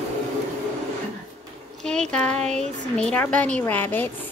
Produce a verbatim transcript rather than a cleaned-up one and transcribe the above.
Hey guys, meet our bunny rabbits.